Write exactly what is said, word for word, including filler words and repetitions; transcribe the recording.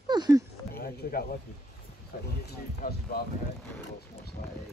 I actually got lucky. I can get you how she's bobbing her head, give her a little more slack.